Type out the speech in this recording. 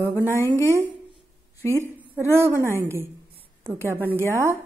बनाएंगे, फिर र बनाएंगे, तो क्या बन गया?